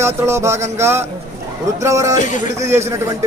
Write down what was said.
యాత్రలో భాగంగా రుద్రవరానికి విడిది చేసినటువంటి